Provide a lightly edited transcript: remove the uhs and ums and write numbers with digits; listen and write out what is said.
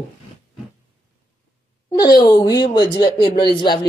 M tande oh wi, mwen di Blondedy pa vle.